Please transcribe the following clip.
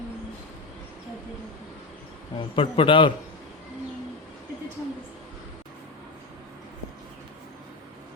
पटपट आवर. किती छान दिसत.